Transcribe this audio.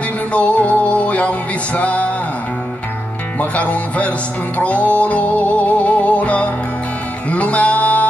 Din noi am visat măcar un vers într-o lună, lumea.